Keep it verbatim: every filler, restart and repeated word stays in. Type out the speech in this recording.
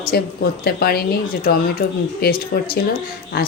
হচ্ছে করতে পারিনি যে টমেটো পেস্ট করছিল আর।